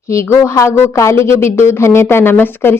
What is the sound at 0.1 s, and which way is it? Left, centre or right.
A woman's voice, left.